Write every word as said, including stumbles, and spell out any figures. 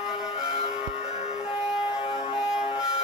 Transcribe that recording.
(no speech)